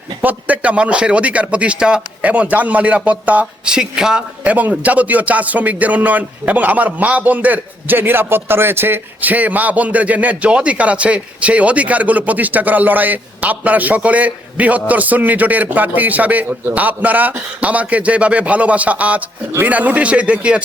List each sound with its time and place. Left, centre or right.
0.2 s speech: right